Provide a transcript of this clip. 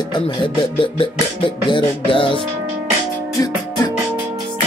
I'm ghetto gospel.